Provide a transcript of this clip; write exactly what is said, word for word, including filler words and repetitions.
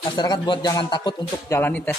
Masyarakat buat jangan takut untuk jalani tes.